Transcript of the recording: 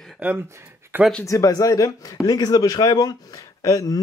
Quatsch jetzt hier beiseite. Link ist in der Beschreibung.